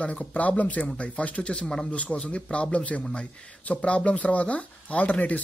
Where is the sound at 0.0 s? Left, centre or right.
Left.